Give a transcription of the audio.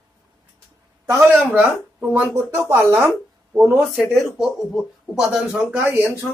তাহলে আমরা প্রমাণ করতেও পারলাম কোন সেটের উপাদান সংখ্যা এন।